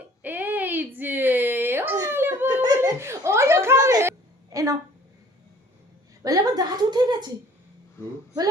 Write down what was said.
এই যে, ওলে বাবালে, ওইও খাবে। এ নাও। বলে আমার দাঁত উঠে গেছে। বলে।